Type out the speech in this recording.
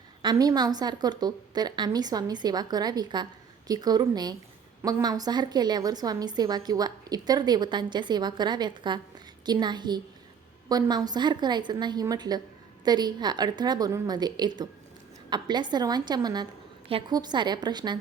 आम्ही मांसाहार करतो तर आम्ही स्वामी सेवा करावी का की करू नये? मग मांसाहार केल्यावर स्वामी सेवा किंवा इतर देवतांच्या सेवा कराव्यात का की नाही? पण मांसाहार करायचं नाही म्हटलं तरी हा अडथळा बनून मध्ये येतो. आपल्या सर्वांच्या मनात ह्या खूप साऱ्या प्रश्नांचा.